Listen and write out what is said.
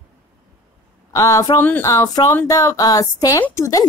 From the stem to the